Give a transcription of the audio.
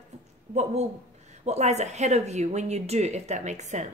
what lies ahead of you when you do, if that makes sense.